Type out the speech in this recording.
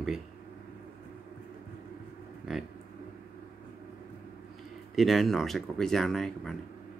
B. Đấy. Thì đây nó sẽ có cái dạng này các bạn này.